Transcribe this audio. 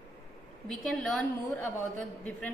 We can learn more about the different